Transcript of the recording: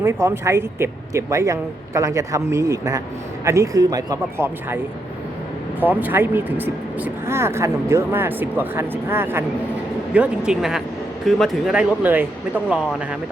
ไม่พร้อมใช้ที่เก็บไว้ยังกำลังจะทำมีอีกนะฮะ อันนี้คือหมายความว่าพร้อมใช้ พร้อมใช้มีถึง10 15 คันเยอะมาก 10 กว่าคัน 15 คัน เยอะจริง ๆ นะฮะ คือมาถึงก็ได้รถเลยไม่ต้องรอนะฮะไม่